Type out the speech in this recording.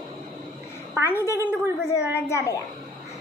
পানিতে কিন্তু কুলকুচি করা যাবে না।